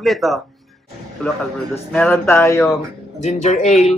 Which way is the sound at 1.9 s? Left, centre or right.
Centre.